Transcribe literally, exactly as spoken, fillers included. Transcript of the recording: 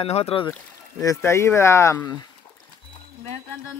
Nosotros, este, ahí, ¿verdad?